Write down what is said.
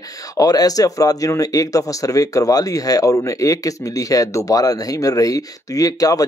और ऐसे अफराद जिन्होंने एक दफ़ा सर्वे करवा ली है और उन्हें एक किस्त मिली है, दोबारा नहीं मिल रही, तो ये क्या वजह?